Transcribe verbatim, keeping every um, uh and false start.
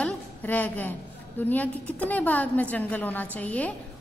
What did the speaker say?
रह गए। दुनिया के कितने भाग में जंगल होना चाहिए?